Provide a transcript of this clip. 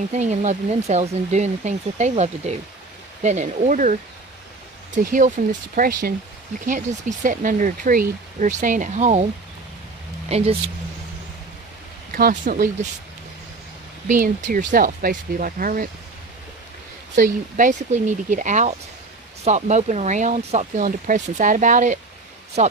thing and loving themselves and doing the things that they love to do. But in order to heal from this depression, you can't just be sitting under a tree or staying at home and just constantly just being to yourself, basically like a hermit. So you basically need to get out, stop moping around, stop feeling depressed and sad about it, stop.